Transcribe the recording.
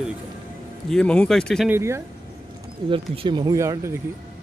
ये महू का station area है, इधर पीछे महू यार्ड है देखिए।